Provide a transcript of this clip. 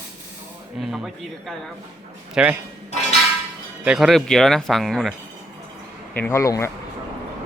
อืม ขับไปจีนใกล้แล้วครับ ใช่ไหม แต่เขาเริ่มเกี่ยวแล้วนะฝั่งนู่นนะเห็นเขาลงแล้ว